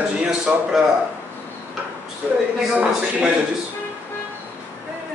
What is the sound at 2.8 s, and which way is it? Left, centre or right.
Speech, centre.